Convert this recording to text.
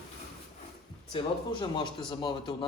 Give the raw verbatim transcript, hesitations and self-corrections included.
Цей лот ви вже можете замовити у